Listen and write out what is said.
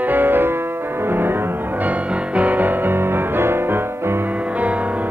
(no speech)